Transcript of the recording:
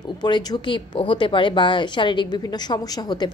উপরে ঝুঁকি হতে পারে বা শারীরিক বিভিন্ন সমস্যা হতে পারে।